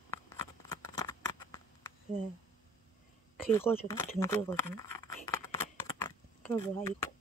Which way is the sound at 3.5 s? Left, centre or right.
Centre.